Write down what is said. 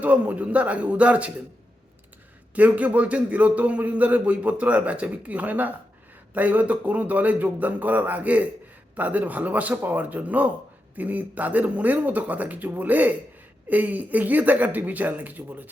মজুমদার আগে উদার ছিলেন। কেউ কেউ বলছেন তিলোত্তমা মজুমদারের বইপত্র আর বেচা বিক্রি হয় না, তাই হয়তো কোনো দলে যোগদান করার আগে তাদের ভালোবাসা পাওয়ার জন্য তিনি তাদের মনের মতো কথা কিছু বলে এই এগিয়ে থাকা টিভি চ্যানেলে কিছু বলেছেন।